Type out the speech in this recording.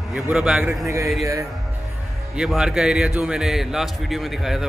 ये पूरा बैग रखने का एरिया है। ये बाहर का एरिया जो मैंने लास्ट वीडियो में दिखाया था।